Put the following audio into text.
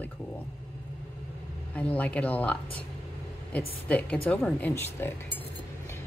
Cool. I like it a lot. It's thick. It's over an inch thick.